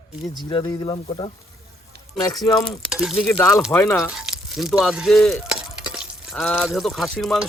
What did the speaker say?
এই যে জিরা দিয়ে দিলাম কটা। ম্যাক্সিমাম পিকনিকে ডাল হয় না, কিন্তু আজকে যেহেতু খাসির মাংস।